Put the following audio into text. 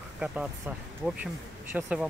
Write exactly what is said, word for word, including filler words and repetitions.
Кататься. В общем, сейчас я вам